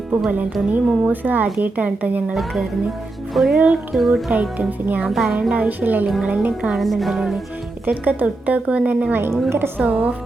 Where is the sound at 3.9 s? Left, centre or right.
Centre.